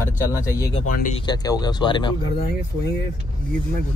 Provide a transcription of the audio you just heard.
घर चलना चाहिए क्या पांडे जी, क्या क्या हो गया उस बारे में? घर जाएंगे, सोएंगे, नींद में।